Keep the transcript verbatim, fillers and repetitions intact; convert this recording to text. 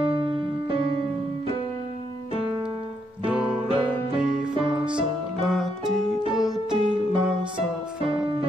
Do, re, mi, fa, sol, la, ti, do, ti, la, sol, fa.